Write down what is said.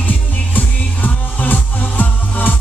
Unique.